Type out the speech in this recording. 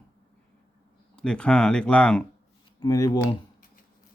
เลข5เลขล่าง ไม่ได้วง